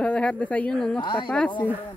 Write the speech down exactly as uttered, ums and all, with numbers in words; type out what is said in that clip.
Dejar desayuno no está fácil.